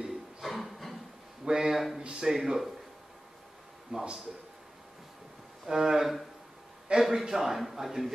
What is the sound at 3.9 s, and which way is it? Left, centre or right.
Speech, right.